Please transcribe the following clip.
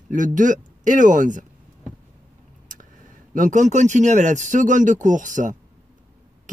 Le 2 et le 11. Donc on continue avec la seconde course.